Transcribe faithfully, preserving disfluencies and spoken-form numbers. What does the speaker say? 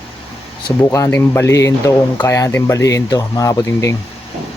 Subukan natin baliin to kung kaya natin baliin to, mga kabutingting.